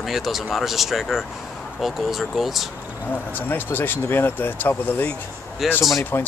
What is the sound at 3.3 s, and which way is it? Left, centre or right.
Speech, left.